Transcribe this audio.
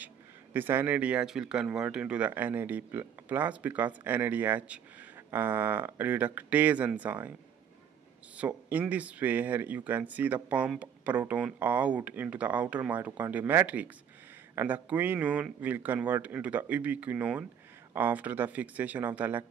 This NADH will convert into the NAD plus because NADH reductase enzyme. So in this way here you can see the pump proton out into the outer mitochondrial matrix, and the quinone will convert into the ubiquinone after the fixation of the